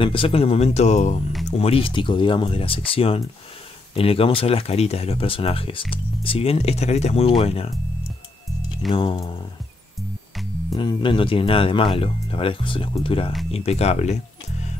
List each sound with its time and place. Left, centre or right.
0.0 s speech: left
8.9 s speech: left
10.7 s speech: centre